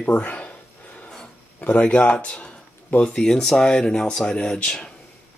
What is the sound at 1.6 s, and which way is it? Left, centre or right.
A man's voice, left.